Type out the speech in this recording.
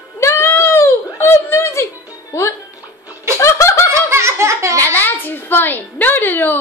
No! I'm losing! What? Now that's funny. Not at all.